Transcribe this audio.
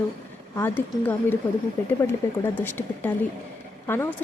ఆర్థికంగా మీరు పొదుపు పెట్టుబడులపై కూడా దృష్టి పెట్టాలి. అనవసర.